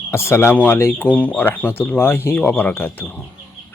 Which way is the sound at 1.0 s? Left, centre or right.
Left.